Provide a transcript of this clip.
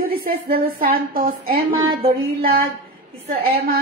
Ulysses de los Santos, Emma Dorilag, Sister Emma.